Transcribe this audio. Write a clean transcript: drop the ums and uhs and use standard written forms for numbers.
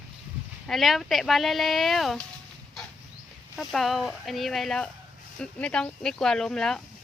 มาเร็วเตะบอลเร็วๆพ่อเปาอันนี้ไว้แล้ว ไม่ต้องไม่กลัวล้มแล้ว